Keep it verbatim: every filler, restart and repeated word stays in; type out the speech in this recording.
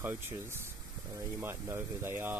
Coaches. Uh, you might know who they are.